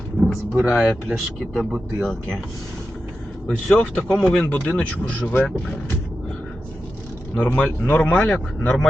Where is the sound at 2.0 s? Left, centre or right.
Centre.